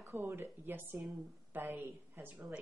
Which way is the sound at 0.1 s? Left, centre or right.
Right.